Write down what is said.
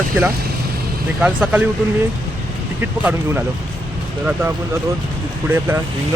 केला आणि काल सकाळी उठून मी तिकीट पण काढून घेऊन आलो. तर आता आपण जातो पुढे आपल्या.